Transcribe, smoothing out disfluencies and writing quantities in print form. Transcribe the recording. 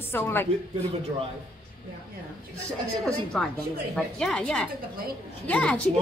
So like, Bit of a drive. Yeah. She doesn't drive anyway, but yeah. Took the plane? Yeah, she.